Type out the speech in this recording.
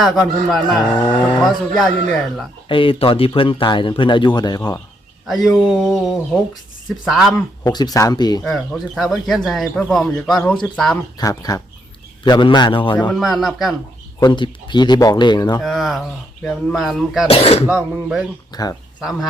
ก่อนเพิ่นว่านะ อ๋อ เพิ่นขอสูบยาอยู่เรื่อยล่ะ ไอ้ตอนที่เพิ่นตายนั้นเพิ่นอายุเท่าใดพ่อ อายุ63 63 ปี เออ63เพิ่นเขียนใส่ให้เพิ่นพร้อมอยู่ก่อน63 ครับครับเพื่อมันมาเนาะพ่อเนาะ เดี๋ยวมันมานับกัน คนที่ผีที่บอกเลขน่ะเนาะ เออเดี๋ยวมันมานำกัน ลองมึงเบิ่ง ครับ 35